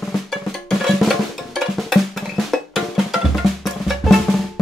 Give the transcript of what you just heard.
(no speech)